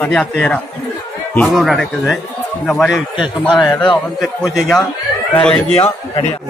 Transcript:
தனியாக செய்கிறாங்க, அதுவும் நடக்குது. இந்த மாதிரி விசேஷமான இடம் வந்து பூஜைங்க வேற எங்கேயும் கிடையாது.